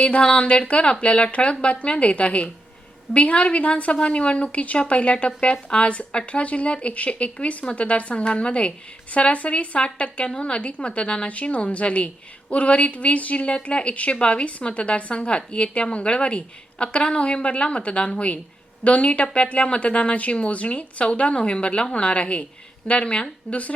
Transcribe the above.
मेधा नांदेडकर आपल्याला ठळक बातम्या देत आहे. बिहार विधानसभा निवडणुकीच्या पहिल्या टप्प्यात आज 18 जिल्ह्यात 121 मतदारसंघांमध्ये सरासरी 60 टक्क्यांहून अधिक मतदानाची नोंद झाली. उर्वरित 20 जिल्ह्यातल्या 122 मतदारसंघात येत्या मंगळवारी 11 नोव्हेंबरला मतदान होईल. दोन्ही टप्प्यातल्या मतदानाची मोजणी 14 नोव्हेंबरला होणार आहे. दरम्यान दुसऱ्या